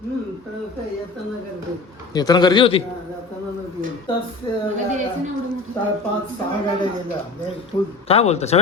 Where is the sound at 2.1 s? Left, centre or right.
Centre.